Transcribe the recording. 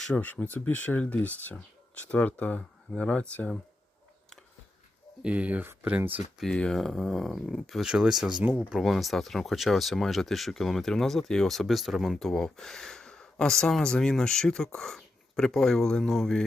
Що ж, Mitsubishi L200, четверта генерація. І, в принципі, почалися знову проблеми з стартером, хоча ось майже 1000 км назад я його особисто ремонтував. А саме заміна щіток, припаювали нові.